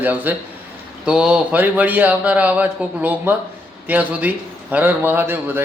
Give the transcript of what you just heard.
આવશે. તો ફરી મળીએ આવનારા આવા જ કોઈક વ્લોગમાં. ત્યાં સુધી હર હર મહાદેવ બધા.